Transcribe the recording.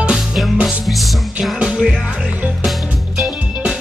There must be some kind of way out of here.